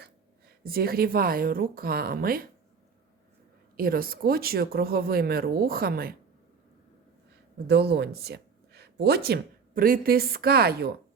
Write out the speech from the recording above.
Зігріваю руками і розкочую круговими рухами в долонці. Потім притискаю.